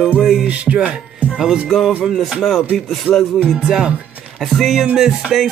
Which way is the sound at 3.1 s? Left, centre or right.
Left.